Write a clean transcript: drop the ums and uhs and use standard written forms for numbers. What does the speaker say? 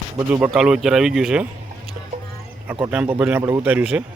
બધું બકાલું અત્યારે આવી ગયું છે. આખો ટેમ્પો ભરીને આપણે ઉતાર્યું છે.